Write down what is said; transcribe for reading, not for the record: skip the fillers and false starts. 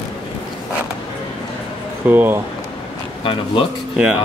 Cool. Kind of look. Yeah.